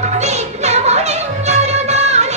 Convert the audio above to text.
വിഘ്നമൊഴിഞ്ഞൊരു.